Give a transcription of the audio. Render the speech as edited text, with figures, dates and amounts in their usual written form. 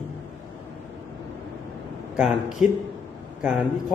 การคิด การวิเคราะห์